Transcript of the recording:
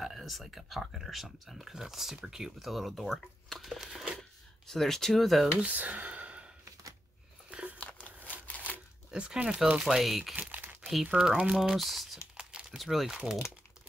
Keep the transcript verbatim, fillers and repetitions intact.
As like a pocket or something, because that's super cute with a little door. So there's two of those. This kind of feels like paper almost. It's really cool.